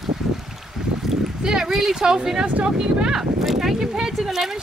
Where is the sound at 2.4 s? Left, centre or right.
Right.